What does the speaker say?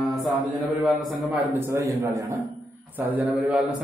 സാധുജന പരിപാലന സംഘം ആരംഭിച്ചത് അയ്യങ്കാളിയാണ്. സാധുജന പരിപാലന